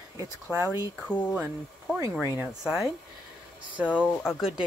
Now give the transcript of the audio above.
It's cloudy, cool, and pouring rain outside. So a good day.